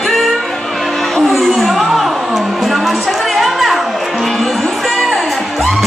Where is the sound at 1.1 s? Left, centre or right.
Centre.